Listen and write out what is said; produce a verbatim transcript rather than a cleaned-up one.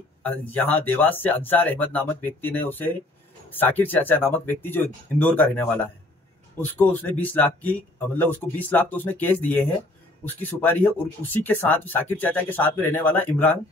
यहाँ देवास से अंसार अहमद नामक व्यक्ति ने उसे साकिर चाचा नामक व्यक्ति जो इंदौर का रहने वाला है, उसको उसने बीस लाख की, मतलब उसको बीस लाख तो उसने कैश दिए हैं, उसकी सुपारी है। और उसी के साथ साकिर चाचा के साथ में रहने वाला इमरान।